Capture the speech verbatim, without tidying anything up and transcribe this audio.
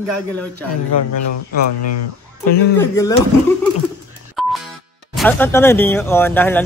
Gagalaw challenge. Gagalaw challenge. Gagalaw. At at ano di oh, dahil.